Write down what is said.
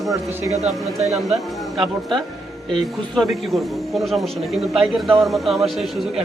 সেক্ষেত্রে আপনারা চাইলে আমরা কাপড়টা এই খুচরো বিক্রি করবো, কোনো সমস্যা নেই। কিন্তু পাইকারি দেওয়ার মতো আমার সেই সুযোগ।